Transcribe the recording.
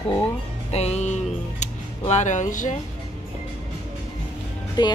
Cor, tem laranja. Tem